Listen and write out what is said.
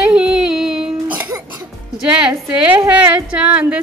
नहीं, जैसे है चांद।